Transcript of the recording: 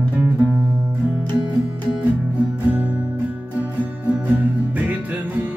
Beten.